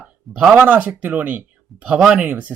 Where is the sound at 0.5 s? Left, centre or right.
Right.